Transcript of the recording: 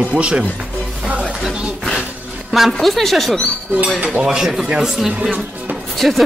Кушаем. Мам, вкусный шашлык? Он вообще офигенский. Что?